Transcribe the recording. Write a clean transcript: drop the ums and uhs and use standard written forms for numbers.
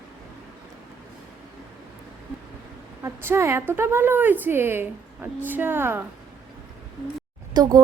আচ্ছা, এতটা ভালো হয়েছে। আচ্ছা। তো।